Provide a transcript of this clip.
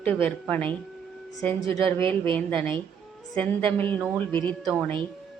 வெற்பனை செஞ்சுடர்வேல் வேந்தனை செந்தமிழ் நூல் விரித்தோனை.